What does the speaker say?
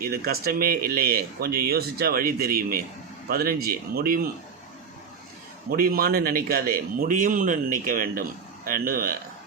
இது கஷ்டமே இல்லையே, கொஞ்சம் யோசித்தா வழி தெரியுமே. 15, முடியுமான்னு நினைக்காதே, முடியும்னு நினைக்க வேண்டும்.